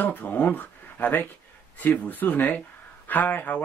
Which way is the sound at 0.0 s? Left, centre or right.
Left.